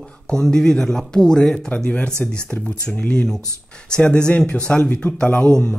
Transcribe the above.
condividerla pure tra diverse distribuzioni Linux. Se ad esempio salvi tutta la home